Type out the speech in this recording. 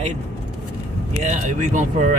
Yeah, are we going for